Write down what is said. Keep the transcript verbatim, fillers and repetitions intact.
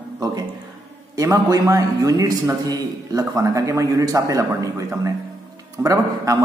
Okay, એમાં કોઈમાં units નથી લખવાના, કારણ કે એમાં યુનિટ્સ આપેલા પણ નહીં હોય તમને, બરાબર? આ.